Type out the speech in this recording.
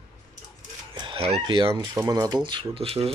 A helping hand from an adult with the scissors.